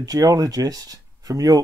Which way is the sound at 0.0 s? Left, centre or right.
Right.